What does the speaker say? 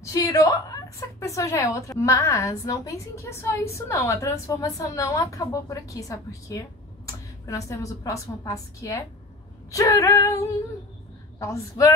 Tirou, essa pessoa já é outra. Mas não pensem que é só isso, não. A transformação não acabou por aqui, sabe por quê? Porque nós temos o próximo passo, que é... Tcharam! Nós